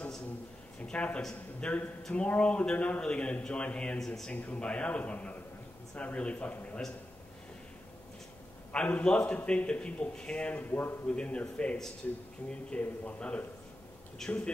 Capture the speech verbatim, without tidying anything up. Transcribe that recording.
And, and Catholics, they're, tomorrow they're not really gonna join hands and sing Kumbaya with one another. Right? It's not really fucking realistic. I would love to think that people can work within their faiths to communicate with one another. The truth